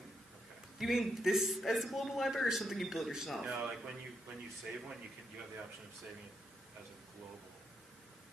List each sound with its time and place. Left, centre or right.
0.7 s a man's voice: centre